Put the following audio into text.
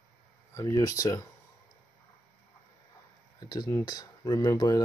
I'm used to. I didn't remember it.